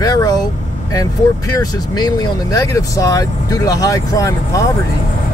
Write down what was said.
Vero and Fort Pierce is mainly on the negative side due to the high crime and poverty.